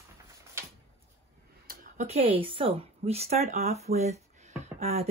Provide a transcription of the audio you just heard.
Okay, so we start off with the